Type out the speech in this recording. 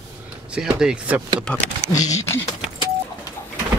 See how they accept the puppy.